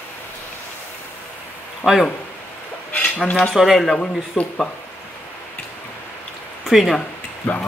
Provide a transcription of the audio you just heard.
Io, a mia sorella, quindi stuppa. Fine. Bravo.